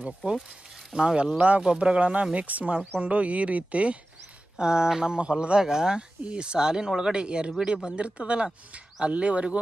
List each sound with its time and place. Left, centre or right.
0.0 s speech: right
2.3 s speech: right
4.6 s speech: centre